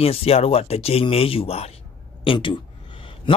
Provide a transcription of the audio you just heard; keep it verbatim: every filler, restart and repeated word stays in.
ရင်ဆရာတို့ကတစ်ကြိမ်ပဲယူပါတယ် into။